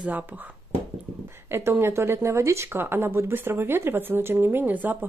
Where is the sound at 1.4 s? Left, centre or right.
Right.